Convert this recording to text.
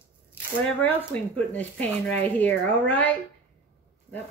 Whatever else we can put in this pan right here, all right?